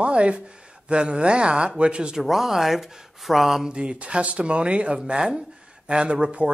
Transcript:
Life than that which is derived from the testimony of men and the report.